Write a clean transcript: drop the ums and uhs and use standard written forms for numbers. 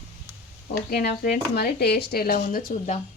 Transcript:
ఓకేనా ఫ్రెండ్స్, మరి టేస్ట్ ఎలా ఉందో చూద్దాం.